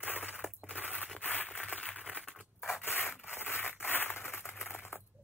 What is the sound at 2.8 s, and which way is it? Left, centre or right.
Rub, left.